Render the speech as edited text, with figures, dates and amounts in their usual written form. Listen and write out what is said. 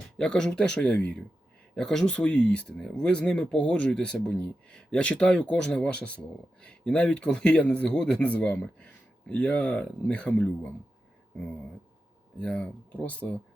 Я кажу в те, що я вірю. Я кажу свої істини. Ви з ними погоджуєтеся або ні. Я читаю кожне ваше слово. І навіть коли я не згоден з вами, я не хамлю вам. От. Я просто.